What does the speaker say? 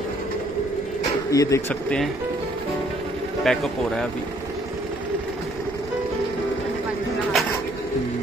ये देख सकते हैं पैकअप हो रहा है अभी।